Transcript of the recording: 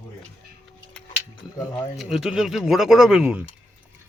এ তো দেখছি গোটা গোটা বেগুন।